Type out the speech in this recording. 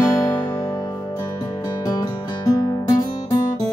(no speech)